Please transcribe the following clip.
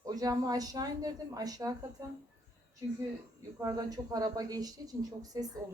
Ocağımı aşağı indirdim, aşağı kata. Çünkü yukarıdan çok araba geçtiği için çok ses oluyor.